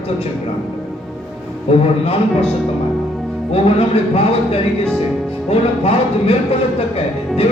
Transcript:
வச்சிருக்கிறாங்க. ஒவ்வொரு நாளும் பரிசுத்தமாக, ஒவ்வொரு நம்முடைய பாவத்தை அறிக்கை செய்யும், ஒவ்வொரு பாவத்தை மேற்கொள்ளத்தக்க.